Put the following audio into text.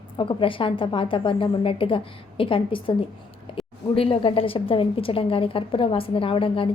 ఒక ప్రశాంత వాతావరణం ఉన్నట్టుగా మీకు అనిపిస్తుంది. గుడిలో గంటల శబ్దం వినిపించడం కానీ, కర్పూర వాసన రావడం కానీ.